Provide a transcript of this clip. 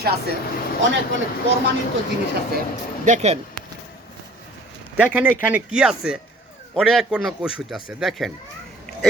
আছে, অনেক অনেক প্রমাণিত জিনিস আছে। দেখেন দেখেন এখানে কি আছে, অনেক অনেক ওষুধ আছে দেখেন।